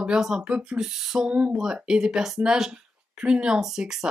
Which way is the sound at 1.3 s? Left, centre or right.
Right.